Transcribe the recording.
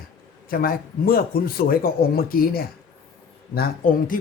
ใช่ไหมเมื่อคุณสวยกว่าองค์เมื่อกี้เนี่ย นะองค์ที่